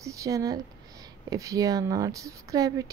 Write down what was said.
The channel. If you are not subscribed.